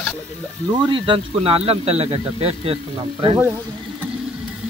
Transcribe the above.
నూరి దంచుకున్న అల్లం తెల్లగడ్డ పేస్ట్ వేసుకుందాం ఫ్రెండ్స్.